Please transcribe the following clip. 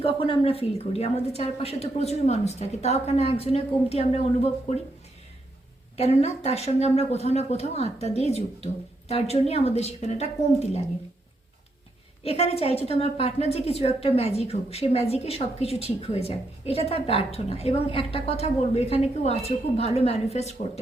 কখন আমরা ফিল করি? আমাদের চারপাশে তো প্রচুর মানুষ থাকে, তাও কেন একজনের কমতি আমরা অনুভব করি? কেননা তার সঙ্গে আমরা কোথাও না কোথাও আত্মা দিয়ে যুক্ত, তার জন্যই আমাদের সেখানে একটা কমতি লাগে। এখানে চাইছে তোমার পার্টনার যে কিছু একটা ম্যাজিক হোক, সে ম্যাজিকে সব কিছু ঠিক হয়ে যায়, এটা তার প্রার্থনা। এবং একটা কথা বলবো, এখানে কেউ আছে খুব ভালো ম্যানিফেস্ট করতে।